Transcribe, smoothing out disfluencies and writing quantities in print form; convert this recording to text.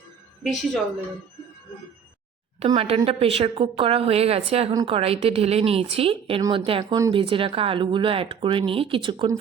বেশি জল দেবেন। তো মাটনটা প্রেশার কুক করা হয়ে গেছে, এখন কড়াইতে ঢেলে নিয়েছি। এর মধ্যে এখন ভেজে রাখা আলুগুলো অ্যাড করে নিয়ে কিছুক্ষণ।